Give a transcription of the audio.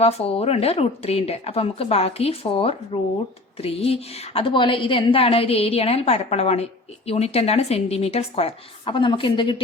4 ഉണ്ട്, √3 ഉണ്ട്. അപ്പോൾ നമുക്ക് ബാക്കി 4 √3. അതുപോലെ ഇതെന്താണ്? ഇത് ഏരിയ ആണ്, പരപ്പളവാണ്. യൂണിറ്റ് എന്താണ്? Centimetre square. അപ്പോൾ നമുക്ക് എന്ത് കിട്ടി?